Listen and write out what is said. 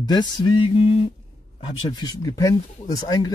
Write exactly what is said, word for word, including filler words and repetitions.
Deswegen habe ich halt vier Stunden gepennt, das eingerechnet.